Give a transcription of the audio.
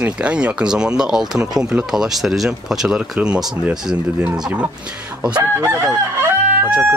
Kesinlikle en yakın zamanda altını komple talaş sereceğim. Paçaları kırılmasın diye sizin dediğiniz gibi. Aslında böyle de paça.